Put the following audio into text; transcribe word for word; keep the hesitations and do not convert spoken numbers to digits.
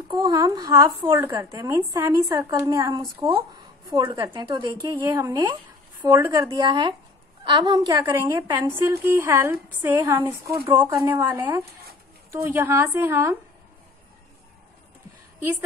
को हम half fold करते हैं, mean semi circle में हम उसको फोल्ड करते हैं। तो देखिए ये हमने फोल्ड कर दिया है। अब हम क्या करेंगे, पेंसिल की हेल्प से हम इसको ड्रॉ करने वाले हैं। तो यहाँ से हम इस